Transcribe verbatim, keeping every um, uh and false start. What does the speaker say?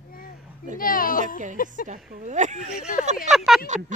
They're gonna end up getting stuck over there. You guys don't see anything?